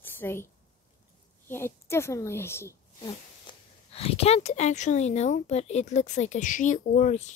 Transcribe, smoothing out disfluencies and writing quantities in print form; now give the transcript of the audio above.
Say. Yeah, it's definitely a he. I can't actually know, but it looks like a she or a